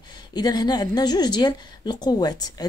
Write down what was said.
إذا هنا عندنا جوج ديال القوات.